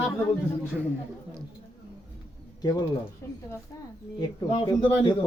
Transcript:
আপনি বলতেছেন কিসের জন্য? কে বললো? একটু না, শুনতে পাইনি তো।